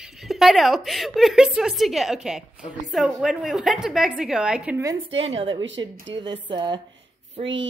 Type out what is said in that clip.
I know. We were supposed to get, okay. So when we went to Mexico, I convinced Daniel that we should do this free